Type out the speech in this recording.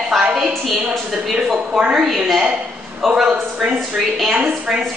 518, which is a beautiful corner unit, overlooks Spring Street and the Spring